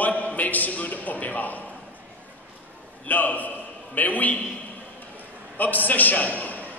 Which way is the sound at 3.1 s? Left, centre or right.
Left.